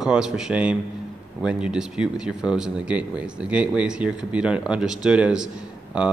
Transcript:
Cause for shame when you dispute with your foes in the gateways. The gateways here could be understood as